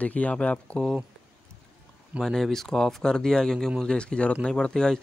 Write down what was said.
देखिए यहाँ पे आपको मैंने अब इसको ऑफ कर दिया है क्योंकि मुझे इसकी ज़रूरत नहीं पड़ती गाइस।